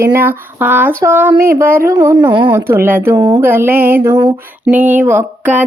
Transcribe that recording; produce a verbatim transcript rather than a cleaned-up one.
ఆ స్వామి బరువును తులదూగలేదు. నీ ఒక్క.